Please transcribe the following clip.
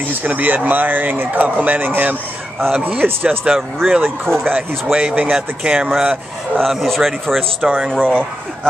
He's going to be admiring and complimenting him. He is just a really cool guy. He's waving at the camera. He's ready for his starring role.